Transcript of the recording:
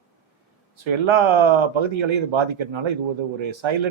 So எல்லா பகுதிகளையும் இது பாதிக்கிறதுனால இது ஒரு சைலண்ட்.